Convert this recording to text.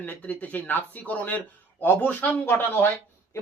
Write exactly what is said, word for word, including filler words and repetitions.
নেতৃত্বে সেই নাৎসিকরণের অবসান ঘটানো হয়।